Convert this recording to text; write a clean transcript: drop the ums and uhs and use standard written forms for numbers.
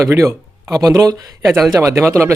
Video आपण रोज या चॅनलच्या माध्यमातून आपल्या.